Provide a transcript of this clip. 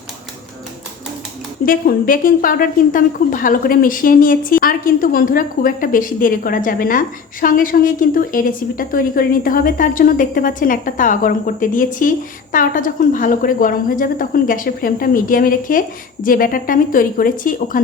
দেখুন, baking powder কিন্তু আমি খুব ভালো করে মিশিয়ে নিয়েছি। আর কিন্তু বন্ধুরা খুব একটা বেশি দেরি করা যাবে না, সঙ্গে সঙ্গে কিন্তু এই রেসিপিটা তৈরি করে নিতে হবে। তার জন্য দেখতে পাচ্ছেন একটা তাওয়া গরম করতে দিয়েছি। তাওয়াটা যখন ভালো করে গরম হয়ে যাবে তখন গ্যাসের ফ্লেমটা মিডিয়ামে রেখে যে ব্যাটারটা আমি তৈরি করেছি ওখান